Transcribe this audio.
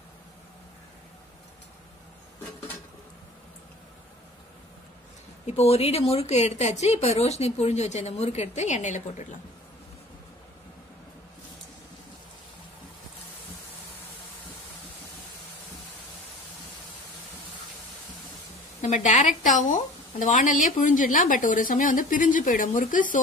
இப்போ ஒரு ஈடு முறுக்கு எடுத்தாச்சு. இப்போ ரோஷினி புழிஞ்சு வச்ச அந்த முறுக்கு எடுத்து எண்ணெயில போட்டுடலாம். நம்ம டைரக்டாவும் அந்த வானல்லையே புழிஞ்சிடலாம். பட் ஒரு சமயம் வந்து பிரிஞ்சு போயிடும் முறுக்கு. ஸோ